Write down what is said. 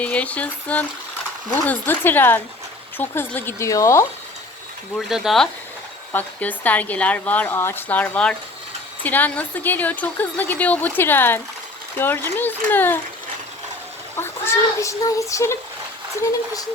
Yaşasın. Bu hızlı tren. Çok hızlı gidiyor. Burada da bak göstergeler var, ağaçlar var. Tren nasıl geliyor? Çok hızlı gidiyor bu tren. Gördünüz mü? Ah, koşalım peşinden yetişelim. Trenin peşinden.